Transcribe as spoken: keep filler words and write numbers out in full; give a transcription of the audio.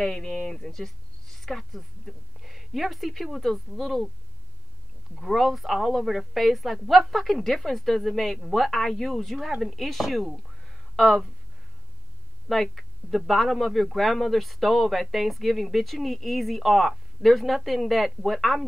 Shavings and just, she's got those, you ever see people with those little growths all over their face? Like, what fucking difference does it make what I use? You have an issue of like the bottom of your grandmother's stove at Thanksgiving. Bitch, you need easy off. There's nothing that what I'm